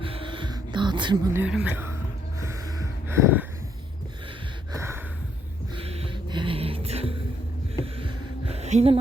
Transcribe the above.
Dağa tırmanıyorum. Evet. Yine.